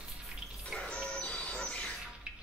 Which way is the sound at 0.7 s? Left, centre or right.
Centre.